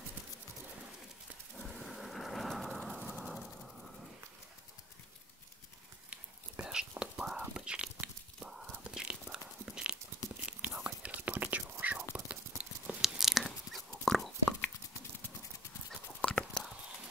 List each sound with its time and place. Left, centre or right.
1.6 s a sound: centre
3.1 s vehicle: centre
6.0 s whispering: centre
8.9 s a sound: centre
10.4 s whispering: centre
12.3 s clip-clop: centre
13.0 s biting: centre
15.9 s whispering: centre